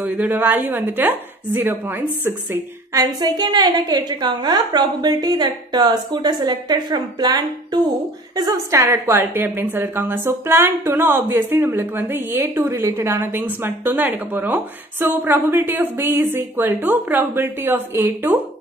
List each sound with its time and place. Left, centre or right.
0.0 s a woman's voice: right
2.9 s a sound: right
3.3 s a woman's voice: right
8.4 s a woman's voice: right